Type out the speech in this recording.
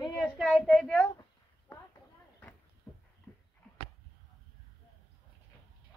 اینش که ایتی بیا.